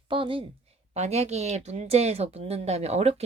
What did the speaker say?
번은 만약에 문제에서 묻는다면 어렵게.